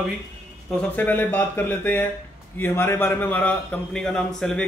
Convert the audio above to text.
अभी। तो सबसे पहले बात कर लेते हैं कि हमारे बारे में। हमारा कंपनी का नाम सेल्वे।